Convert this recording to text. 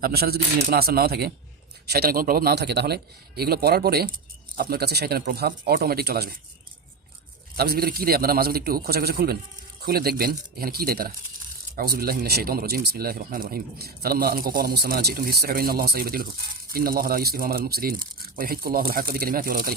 আপনার সাথে যদি জিনের কোনো আসর নাও থাকে, শয়তানের কোনো প্রভাব নাও থাকে, তাহলে এগুলো পড়ার পরে আপনার কাছে শয়তানের প্রভাব অটোমেটিক চলে আসবে। তাবিজের ভিতরে কী দেয় আপনারা মাঝে মধ্যে একটু খোঁচা খোঁচা খুলবেন, খুলে দেখবেন এখানে কী দেয় তারা। আউযু বিল্লাহি মিনাশ শাইতানির রাজিম, বিসমিল্লাহির রহমানির রহিম। ফালাম্মা আলকাউ ক্বালা মূসা মা জি'তুম বিহিস সিহরু ইন্নাল্লাহা সায়ুবতিলুহু ইন্নাল্লাহা লা ইউসলিহু আমালাল মুফসিদিন ওয়া ইউহিক্কুল্লাহুল হাক্কা বিকালিমাতিহি ওয়ালাউ।